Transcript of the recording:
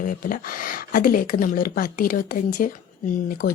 കറിവേപ്പില. അതിലേക്ക് നമ്മളൊരു 10-25.